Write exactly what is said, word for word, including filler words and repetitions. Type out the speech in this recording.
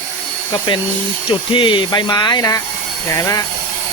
ก็เป็นจุดที่ใบไม้นะฮะเห็นไหมฮะ